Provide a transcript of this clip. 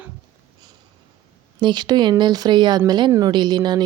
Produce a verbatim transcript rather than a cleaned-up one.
Next ಎಣ್ಣೆಲಿ fry ಆದಮೇಲೆ ನೋಡಿ, ಇಲ್ಲಿ ನಾನು.